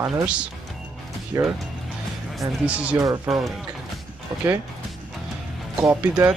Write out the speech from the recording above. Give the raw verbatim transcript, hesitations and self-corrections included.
Banners here, and this is your referral link. Okay, copy that.